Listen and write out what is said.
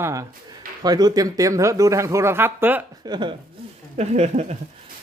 คอยดูเต็มๆเถอะดูทางโทรทัศน์เถอะ